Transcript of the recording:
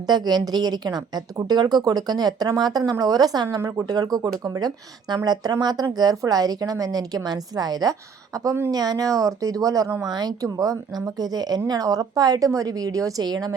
കേന്ദ്രീകരിക്കണം. കുട്ടികൾക്ക് കൊടുക്കുന്ന എത്രമാത്രം നമ്മൾ ഓരോ സാധനം നമ്മൾ കുട്ടികൾക്ക് കൊടുക്കുമ്പോഴും നമ്മൾ എത്രമാത്രം കെയർഫുൾ ആയിരിക്കണം എന്നെനിക്ക് മനസ്സിലായത്. അപ്പം ഞാൻ ഓർത്തു ഇതുപോലെ ഒരെണ്ണം വാങ്ങിക്കുമ്പോൾ നമുക്കിത് എന്നാണ് ഉറപ്പായിട്ടും ഒരു വീഡിയോ ചെയ്യണം.